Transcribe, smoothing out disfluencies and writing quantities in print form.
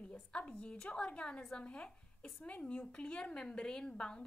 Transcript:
अब ये जो ऑर्गेनिज्म है इसमें nuclear membrane bound.